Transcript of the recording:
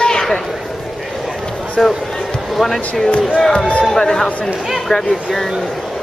Okay. So why don't you swing by the house and grab your gear and